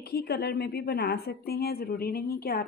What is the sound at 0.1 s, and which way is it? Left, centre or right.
A woman's voice, left.